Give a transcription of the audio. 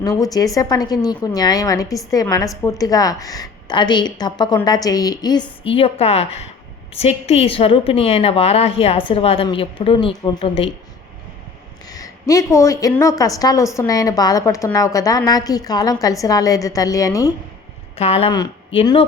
నువ్వు చేసే పనికి నీకు న్యాయం అనిపిస్తే మనస్ఫూర్తిగా అది తప్పకుండా చెయ్యి. ఈ యొక్క శక్తి స్వరూపిణి అయిన వారాహి ఆశీర్వాదం ఎప్పుడూ నీకు ఉంటుంది. నీకు ఎన్నో కష్టాలు వస్తున్నాయని బాధపడుతున్నావు కదా, నాకు ఈ కాలం కలిసి రాలేదు తల్లి అని. కాలం ఎన్నో.